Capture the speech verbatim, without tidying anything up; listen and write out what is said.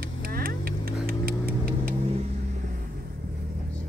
نه؟